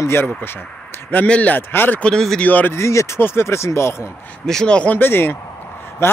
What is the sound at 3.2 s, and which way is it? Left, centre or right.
Speech, left.